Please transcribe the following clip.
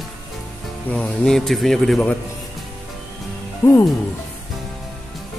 Nah, ini TV-nya gede banget.